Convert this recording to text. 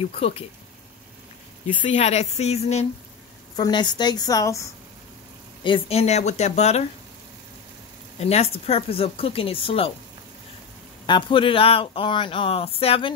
You cook it. You see how that seasoning from that steak sauce is in there with that butter? And that's the purpose of cooking it slow. I put it out on 7.